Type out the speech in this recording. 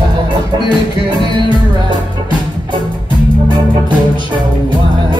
Making it right. Put your wine.